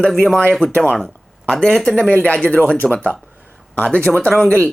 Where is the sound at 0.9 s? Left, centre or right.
Centre.